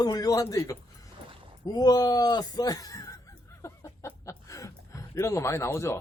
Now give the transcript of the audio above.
훌륭한데 이거. 우와, 사이즈. 이런 거 많이 나오죠?